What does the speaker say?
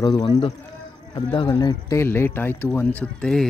ಬರೋದು ಒಂದು ಅರ್ಧ ಗಂಟೆ ಲೇಟ್ ಆಯಿತು ಅನಿಸುತ್ತೆ.